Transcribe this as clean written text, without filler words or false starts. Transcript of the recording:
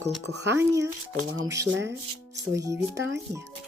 Кохання вам шле свої вітання.